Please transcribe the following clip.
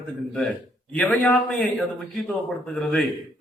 இறையாண்மையை அது முக்கியத்துவப்படுத்துகிறது.